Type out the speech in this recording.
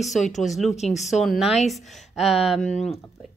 So it was looking so nice.